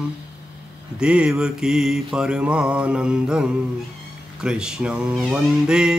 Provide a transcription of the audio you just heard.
देवकी परमानन्दं कृष्णं वन्दे।